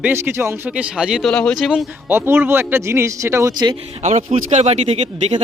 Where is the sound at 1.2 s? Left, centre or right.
Centre.